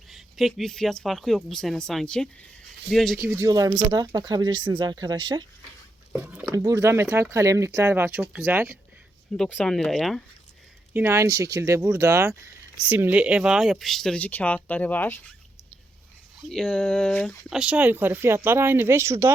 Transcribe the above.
Pek bir fiyat farkı yok bu sene sanki. Bir önceki videolarımıza da bakabilirsiniz arkadaşlar. Burada metal kalemlikler var, çok güzel. 90 liraya. Yine aynı şekilde burada simli Eva yapıştırıcı kağıtları var. Aşağı yukarı fiyatlar aynı ve şurada.